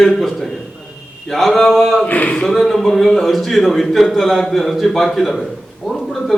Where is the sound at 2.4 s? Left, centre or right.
Centre.